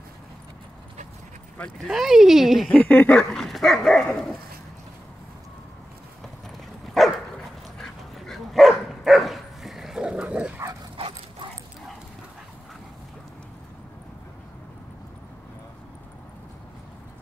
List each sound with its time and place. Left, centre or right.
1.9 s speech: centre
2.7 s speech: left
3.3 s dog: centre
6.9 s dog: centre